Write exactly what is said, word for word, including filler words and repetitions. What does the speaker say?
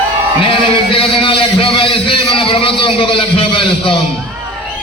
నేను వ్యక్తిగతంగా లక్ష రూపాయలు ఇస్తే మన ప్రభుత్వం ఇంకొక లక్ష రూపాయలు ఇస్తా ఉంది.